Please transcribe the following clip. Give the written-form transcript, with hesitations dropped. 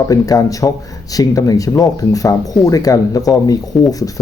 เป็นการชกชิงตำแหน่งแชมป์โลกถึง 3 คู่ด้วยกัน แล้วก็มีคู่สุดส